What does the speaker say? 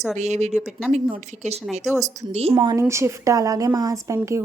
Sorry, ఏ video పెట్టినా మీకు notification అయితే వస్తుంది. మార్నింగ్ షిఫ్ట్, అలాగే మా హస్బెండ్కి.